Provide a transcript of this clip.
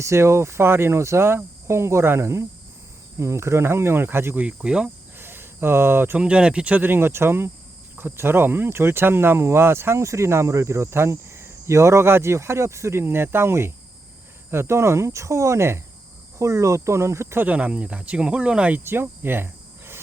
세오 파리노사 홍고라는 그런 학명을 가지고 있고요. 좀 전에 비춰드린 것처럼 졸참나무와 상수리나무를 비롯한 여러 가지 활엽수림 내 땅 위 또는 초원에 홀로 또는 흩어져 납니다. 지금 홀로 나 있죠? 예.